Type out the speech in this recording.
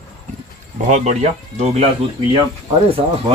बहुत बढ़िया, 2 गिलास दूध पी लिया। अरे साहब।